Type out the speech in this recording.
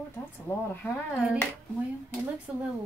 That's a lot of hair. Well, it looks a little.